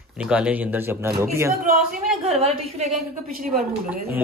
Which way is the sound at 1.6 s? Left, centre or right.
Right.